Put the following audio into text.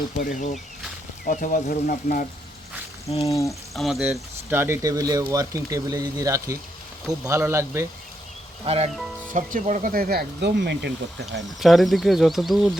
উপরে হোক অথবা ধরুন আপনার আমাদের স্টাডি টেবিলে, ওয়ার্কিং টেবিলে যদি রাখি, খুব ভালো লাগবে। আর সবচেয়ে বড় কথা, এটা একদম মেনটেন করতে হয় না। চারিদিকে যতদূর।